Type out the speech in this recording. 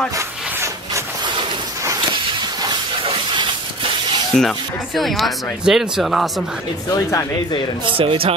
No. I'm feeling awesome. Zayden's feeling awesome. It's silly time, eh, Zayden? Silly time.